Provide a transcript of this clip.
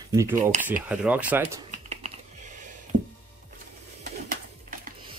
Nickel oxyhydroxide.